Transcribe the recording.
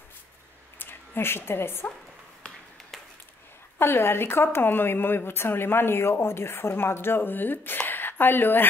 Non ci interessa. Allora, ricotta, mamma mia, mi puzzano le mani, io odio il formaggio. Allora,